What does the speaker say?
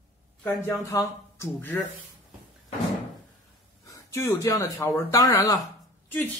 干姜汤主之，就有这样的条文。当然了，具体。